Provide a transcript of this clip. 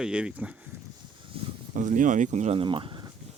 Є вікна. А зліва вікон вже нема.